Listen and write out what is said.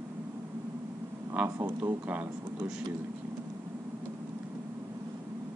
Ah, faltou o cara, faltou o X aqui.